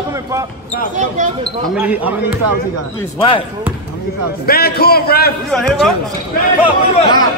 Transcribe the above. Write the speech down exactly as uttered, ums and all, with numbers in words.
How many how many fouls he got? He's whack. How many fouls he got? Bad call, ref. You got hit, Rock? Pop, where you at?